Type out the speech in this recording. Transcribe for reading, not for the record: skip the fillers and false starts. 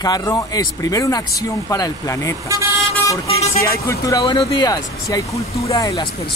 Carro es primero una acción para el planeta, porque si hay cultura, buenos días, si hay cultura de las personas.